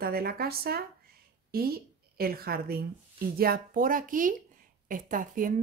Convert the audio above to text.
De la casa y el jardín. Y ya por aquí está haciendo.